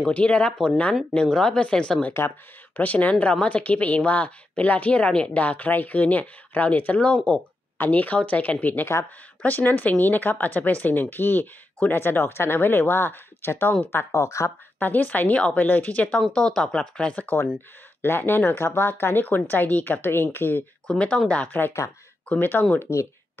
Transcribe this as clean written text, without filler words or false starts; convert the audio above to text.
คนที่ได้รับผลนั้น 100% เสมอครับ เพราะฉะนั้นเรามักจะคิดไปเองว่า เวลาที่เราเนี่ยด่าใครคืนเนี่ยเราเนี่ยจะโล่งอก อันนี้เข้าใจกันผิดนะครับ เพราะฉะนั้นสิ่งนี้นะครับอาจจะเป็นสิ่งหนึ่งที่คุณอาจจะดอกจันเอาไว้เลยว่า จะต้องตัดออกครับ ตัดนิสัยนี้ออกไปเลยที่จะต้องโต้ตอบกลับใครสักคน และแน่นอนครับว่าการที่คุณใจดีกับตัวเองคือ คุณไม่ต้องด่าใครกลับ คุณไม่ต้องหงุดหงิด